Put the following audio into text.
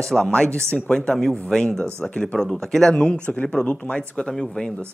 Sei lá, mais de 50 mil vendas aquele produto. Aquele anúncio, aquele produto, mais de 50 mil vendas.